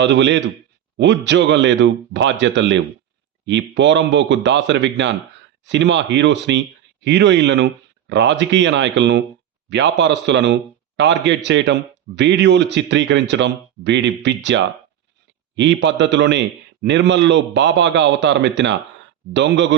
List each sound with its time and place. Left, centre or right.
0.0 s a man's voice: right